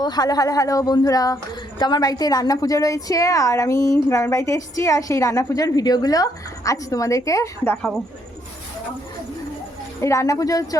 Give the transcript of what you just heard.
Hello hello hello বন্ধুরা, তো আমার বাড়িতে রান্না পুজো রয়েছে আর আমি গ্রামের বাড়িতে এসেছি, আর সেই রান্না পুজোর ভিডিওগুলো আজ তোমাদেরকে দেখাবো। এই রান্না পুজো।